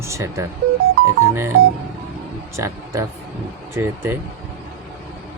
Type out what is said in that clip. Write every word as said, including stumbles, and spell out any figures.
Shatter. এখানে চারটা ট্রেতে।